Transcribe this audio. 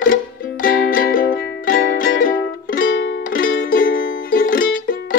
(no speech)